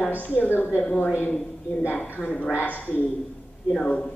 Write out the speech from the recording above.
See a little bit more in that kind of raspy, you know,